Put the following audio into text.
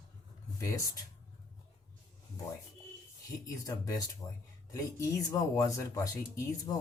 Best boy. He is the best boy. তাহলে is বা ওয়াজের পাশে, ইজ বা